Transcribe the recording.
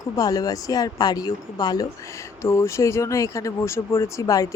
খুব ভালোবাসি আর পারিও খুব ভালো। তো সেই জন্য এখানে বসে পড়েছি বাড়িতে।